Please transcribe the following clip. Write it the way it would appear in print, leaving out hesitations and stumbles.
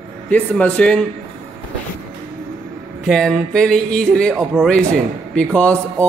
This machine can very easily operation because